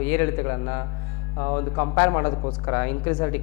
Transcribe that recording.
ಏರಿಳಿತಗಳನ್ನು ಒಂದು ಕಂಪೇರ್ ಮಾಡೋದಕ್ಕೋಸ್ಕರ, increase R.